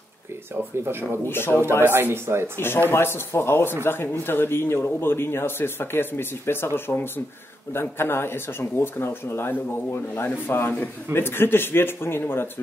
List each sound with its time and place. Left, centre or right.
1.2 s speech: left
1.9 s speech: right
2.5 s speech: left